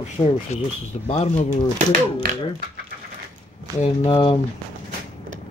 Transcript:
Services. This is the bottom of a refrigerator, and.